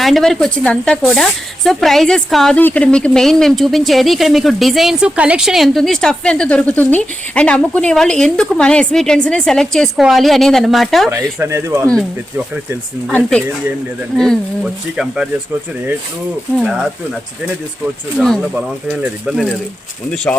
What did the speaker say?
Hand work వచ్చింది అంతా కూడా. సో ప్రైజెస్ కాదు ఇక్కడ మీకు మెయిన్ మేము చూపించేది. ఇక్కడ మీకు డిజైన్స్, కలెక్షన్ ఎంత ఉంది, స్టఫ్ ఎంత దొరుకుతుంది అండ్ అమ్ముకునే వాళ్ళు ఎందుకు మన ఎస్వి ట్రెండ్స్ ని సెలెక్ట్ చేసుకోవాలి అనేది అనమాట. ప్రైస్ అనేది వాళ్ళు ప్రతి ఒక్కరికి తెలిసింది. అంతే. ఏం లేదండి, వచ్చి కంపేర్ చేసుకోవచ్చు. రేట్లు, క్లాత్ నచ్చితేనే తీసుకోవచ్చు. దానిలో బలవంతం ఏం లేదు, ఇబ్బంది లేదు. ముందు షాప్.